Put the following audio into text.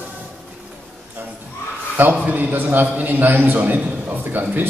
And helpfully, it doesn't have any names on it of the countries.